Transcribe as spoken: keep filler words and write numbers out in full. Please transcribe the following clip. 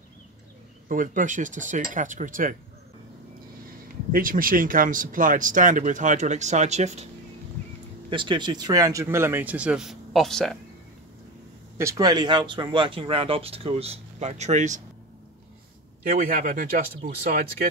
but with bushes to suit category two. Each machine comes supplied standard with hydraulic side shift. This gives you three hundred millimeters of offset. This greatly helps when working around obstacles like trees. Here we have an adjustable side skid.